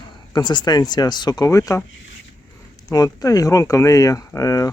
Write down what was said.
Консистенція соковита. От, та і гронка в неї.